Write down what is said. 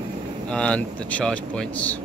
And the charge points.